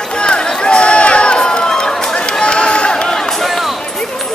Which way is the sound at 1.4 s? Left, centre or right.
Centre.